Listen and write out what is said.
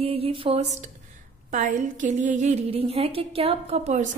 ये first pile के लिए ये रीडिंग है कि क्या आपका पर्सन।